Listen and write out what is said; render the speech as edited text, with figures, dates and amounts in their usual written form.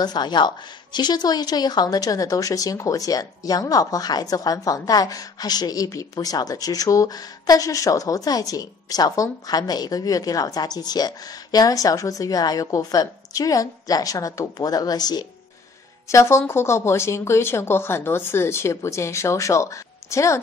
嫂要。其实做这一行的挣的都是辛苦钱，养老婆孩子还房贷还是一笔不小的支出。但是手头再紧，小峰还每一个月给老家寄钱。然而小叔子越来越过分，居然染上了赌博的恶习。小峰苦口婆心规劝过很多次，却不见收手。前两。